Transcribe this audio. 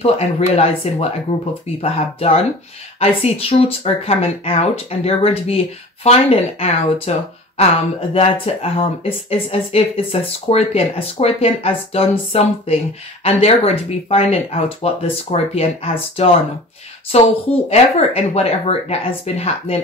And realizing what a group of people have done. I see truths are coming out, and they're going to be finding out that it's as if it's a scorpion. A scorpion has done something, and they're going to be finding out what the scorpion has done. So whoever and whatever that has been happening.